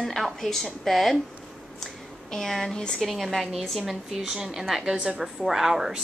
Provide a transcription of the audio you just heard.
An outpatient bed, and he's getting a magnesium infusion, and that goes over 4 hours.